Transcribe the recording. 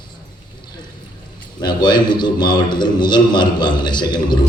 நான் கோயம்புத்தூர் மாவட்டத்தில் முதல் மார்க் வாங்கினேன், செகண்ட் குரூப்.